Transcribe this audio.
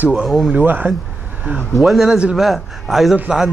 وأقوم لي واحد، وأنا نازل بقى عايز اطلع.